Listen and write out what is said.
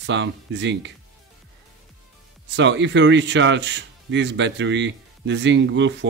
some zinc. So if you recharge this battery, the zinc will